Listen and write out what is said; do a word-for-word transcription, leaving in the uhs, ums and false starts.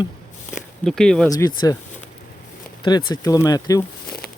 До Києва звідси тридцять кілометрів.